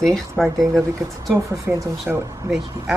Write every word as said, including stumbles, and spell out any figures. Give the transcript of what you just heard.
Dicht, maar ik denk dat ik het toffer vind om zo een beetje die